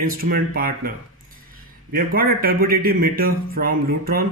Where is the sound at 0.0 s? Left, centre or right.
Right.